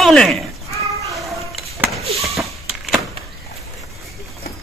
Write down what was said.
Nih.